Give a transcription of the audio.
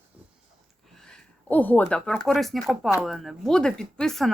Угода про корисні копалини буде підписана.